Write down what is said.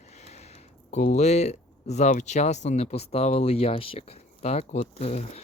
Коли завчасно не поставили ящик. Так, от.